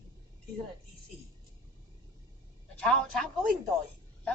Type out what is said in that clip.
ที่เท่าไหร่ตี 4เช้าเช้าก็วิ่งต่ออีกเช้า